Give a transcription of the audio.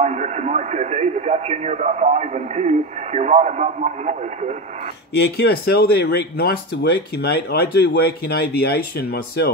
Victor Mike, Dave, I got you in here about 5 and 2. You're right above my voice, sir. Yeah, QSL there, Rick. Nice to work you, mate. I do work in aviation myself.